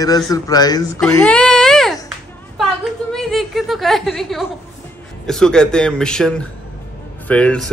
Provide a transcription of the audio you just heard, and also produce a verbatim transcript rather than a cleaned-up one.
मेरा सरप्राइज कोई है? पागल, तुम्हें देख के तो कर रही हूँ। इसको कहते हैं मिशन फेल्ड।